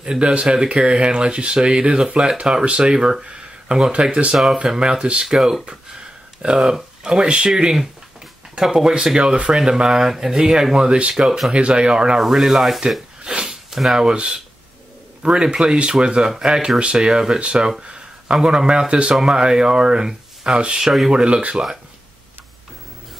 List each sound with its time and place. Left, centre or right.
0.0 s speech: right
12.2 s speech: centre
13.2 s a sound: centre
13.7 s a sound: centre
13.9 s speech: centre
19.1 s speech: centre
20.8 s speech: centre
21.1 s speech: right